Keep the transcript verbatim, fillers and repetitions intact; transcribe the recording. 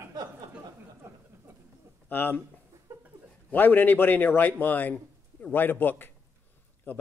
Um, why would anybody in their right mind write a book?